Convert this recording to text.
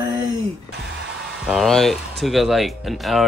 Alright, took us like an hour.